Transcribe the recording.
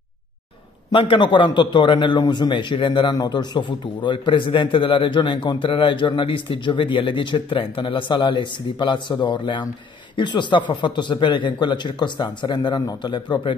Mancano 48 ore e Nello Musumeci renderà noto il suo futuro. Il presidente della regione incontrerà i giornalisti giovedì alle 10:30 nella sala Alessi di Palazzo d'Orleans. Il suo staff ha fatto sapere che in quella circostanza renderà note le proprie